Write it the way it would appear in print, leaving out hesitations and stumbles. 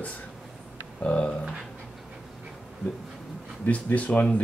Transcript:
This one.